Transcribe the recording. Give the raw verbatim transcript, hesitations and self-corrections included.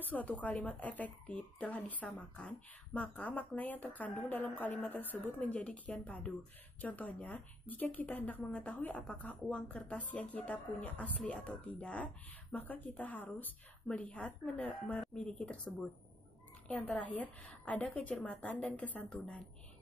Suatu kalimat efektif telah disamakan, maka makna yang terkandung dalam kalimat tersebut menjadi kian padu. Contohnya, jika kita hendak mengetahui apakah uang kertas yang kita punya asli atau tidak, maka kita harus melihat memiliki tersebut. Yang terakhir, ada kecermatan dan kesantunan.